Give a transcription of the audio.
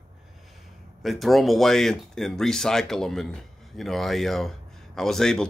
They throw them away and recycle them. And, you know, I was able